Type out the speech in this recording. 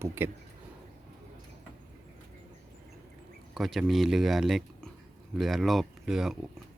ภูเก็ต ก็จะมีเรือเล็ก เรือลอบเรือ